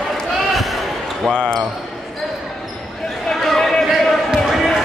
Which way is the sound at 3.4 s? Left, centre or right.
Centre.